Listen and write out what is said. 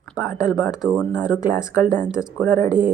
పాటలు పాడుతూ ఉన్నారు. క్లాసికల్ డాన్సర్స్ కూడా రెడీ.